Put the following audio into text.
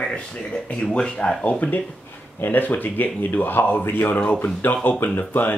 Said he wished I opened it, and that's what you get when you do a haul video. Don't open the fun.